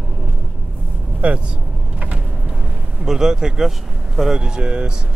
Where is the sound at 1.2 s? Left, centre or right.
Right.